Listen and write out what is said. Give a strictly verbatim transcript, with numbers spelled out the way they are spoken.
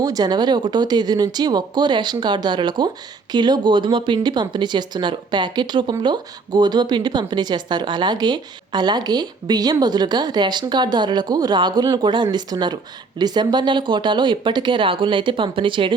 జనవరి ఒకటో తేదీ నుంచి ఒక్కో రేషన్ కార్డుదారులకు కిలో గోధుమ పిండి పంపిణీ చేస్తున్నారు. ప్యాకెట్ రూపంలో గోధుమ పిండి పంపిణీ చేస్తారు. అలాగే అలాగే బియ్యం బదులుగా రేషన్ కార్డుదారులకు రాగులను కూడా అందిస్తున్నారు. డిసెంబర్ నెల కోటాలో ఇప్పటికే రాగులను అయితే పంపిణీ చేయడం.